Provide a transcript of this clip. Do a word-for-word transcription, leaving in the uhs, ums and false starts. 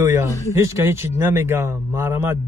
Ҳеч ка ҳеч намега, марҳамат.